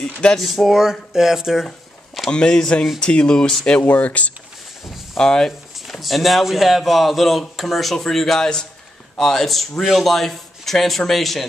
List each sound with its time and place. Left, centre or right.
0.0 s speech: centre
0.4 s speech: centre
2.3 s speech: centre; by 4.3 s left
5.1 s speech: centre
5.9 s speech: centre